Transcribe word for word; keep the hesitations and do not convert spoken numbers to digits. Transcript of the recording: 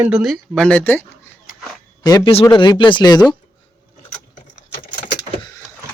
ఉంటుంది బండి అయితే. ఏ పీస్ కూడా రీప్లేస్ లేదు.